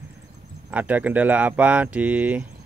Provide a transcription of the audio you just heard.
Ada kendala apa di